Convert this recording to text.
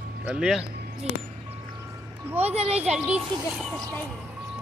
कर लिया जी। बहुत ज़्यादा जल्दी इसकी कर सकता है।